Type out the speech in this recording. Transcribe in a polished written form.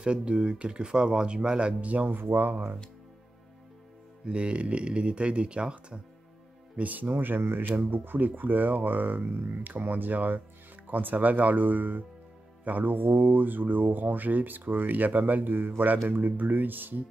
Fait de quelquefois avoir du mal à bien voir les détails des cartes. Mais sinon, j'aime beaucoup les couleurs, comment dire, quand ça va vers le rose ou le orangé, puisqu'il y a pas mal de... Voilà, même le bleu ici.